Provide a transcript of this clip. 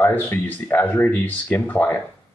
ISVs the Azure AD SCIM client.